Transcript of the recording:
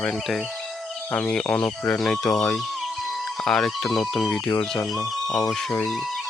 কমেন্টে আমি অনুপ্রাণিত হই আর একটা নতুন ভিডিওর জন্য। অবশ্যই।